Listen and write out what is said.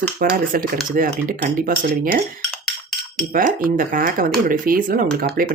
சூப்பராக ரிசல்ட் கிடச்சிது அப்படின்ட்டு கண்டிப்பாக சொல்லுவீங்க. இப்போ இந்த பேக்கை வந்து என்னுடைய ஃபேஸில் நான் உங்களுக்கு அப்ளை.